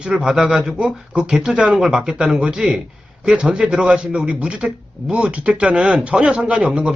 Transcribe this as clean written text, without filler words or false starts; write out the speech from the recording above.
대출을 받아가지고 그 갭투자하는 걸 막겠다는 거지. 그냥 전세 들어가시면 우리 무주택자는 전혀 상관이 없는 겁니다.